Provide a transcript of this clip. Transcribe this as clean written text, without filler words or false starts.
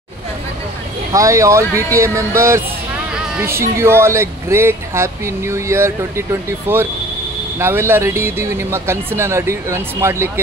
Hi all BTA members, wishing you all a great happy new year 2024. ನಾವೆಲ್ಲ ready ಇದ್ದೀವಿ ನಿಮ್ಮ ಕನಸನ್ನ ನನ್ಸು ಮಾಡಲಿಕ್ಕೆ.